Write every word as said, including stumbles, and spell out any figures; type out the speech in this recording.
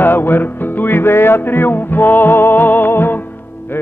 Tu idea triunfó.